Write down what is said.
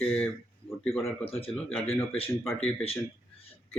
ভর্তি করার কথা ছিল, যার জন্য পেশেন্ট পার্টি পেশেন্টকে।